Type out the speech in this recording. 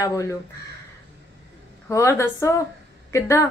बोलूं। होर दसो किद्दां?